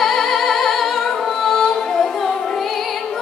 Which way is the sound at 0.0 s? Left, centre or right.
Centre.